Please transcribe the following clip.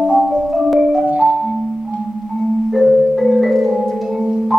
(no speech)